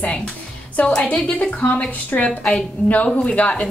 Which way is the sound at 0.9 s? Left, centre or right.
Left.